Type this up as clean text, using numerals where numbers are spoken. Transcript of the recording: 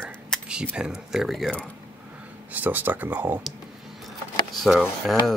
Key pin, there we go. Still stuck in the hole. So as